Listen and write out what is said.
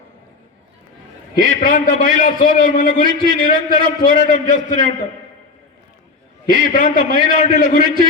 ఈ ప్రాంత మహిళా సోదరుల గురించి నిరంతరం పోరాటం చేస్తూనే ఉంటారు. ఈ ప్రాంత మైనారిటీల గురించి.